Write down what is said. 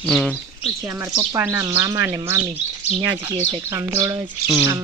પછી અમારા પપ્પાના મામા ને મામી ત્યાં જ રહે છે, ખામધ્રોળ જ.